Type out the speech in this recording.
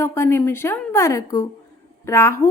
1 నిమిషం వరకు. రాహు.